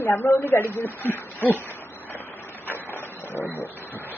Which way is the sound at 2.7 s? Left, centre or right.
Left.